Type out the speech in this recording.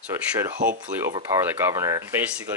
So it should hopefully overpower the governor. And basically